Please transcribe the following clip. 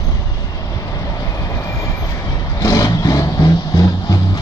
(no speech)